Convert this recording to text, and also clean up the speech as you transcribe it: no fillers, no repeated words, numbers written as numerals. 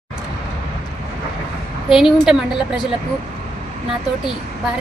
రేణిగుంట మండల ప్రజలకు, నాతోటి.